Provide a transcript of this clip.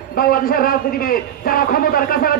বাংলাদেশের রাজনীতিবিদ যারা ক্ষমতার কাছাকাছি।